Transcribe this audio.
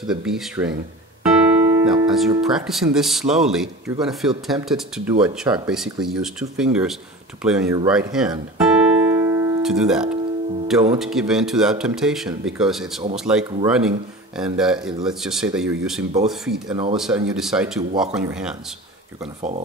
To the B string. Now, as you're practicing this slowly, you're going to feel tempted to do a chuck. Basically, use two fingers to play on your right hand to do that. Don't give in to that temptation, because it's almost like running, and let's just say that you're using both feet and all of a sudden you decide to walk on your hands. You're going to fall